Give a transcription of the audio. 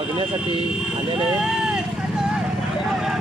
बघण्यासाठी आलेले आहेत.